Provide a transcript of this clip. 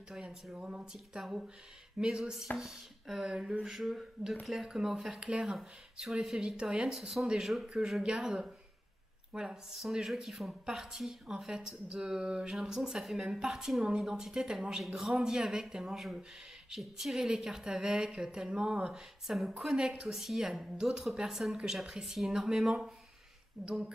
Victorienne, c'est le Romantic Tarot, mais aussi le jeu de Claire que m'a offert Claire sur les fées victoriennes. Ce sont des jeux que je garde. Voilà, ce sont des jeux qui font partie en fait de... J'ai l'impression que ça fait même partie de mon identité tellement j'ai grandi avec, tellement j'ai tiré les cartes avec, tellement ça me connecte aussi à d'autres personnes que j'apprécie énormément. Donc